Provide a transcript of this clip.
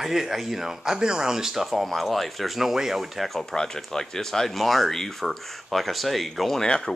You know, I've been around this stuff all my life. There's no way I would tackle a project like this. I admire you for, like I say, going after